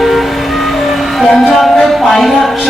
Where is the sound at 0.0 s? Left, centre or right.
Centre.